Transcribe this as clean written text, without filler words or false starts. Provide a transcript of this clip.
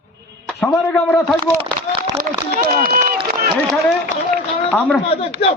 সবার আগে আমরা থাকবো, কোনো চিন্তা নাই। এইখানে আমরা।